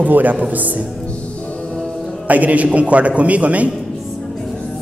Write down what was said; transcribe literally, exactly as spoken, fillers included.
Eu vou orar por você. A igreja concorda comigo, amém?